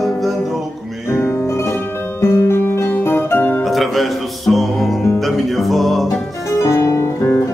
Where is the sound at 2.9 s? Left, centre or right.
Left.